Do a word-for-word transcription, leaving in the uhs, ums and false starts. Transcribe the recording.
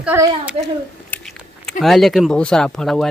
करे यहाँ पे है, लेकिन बहुत सारा फड़ा हुआ है।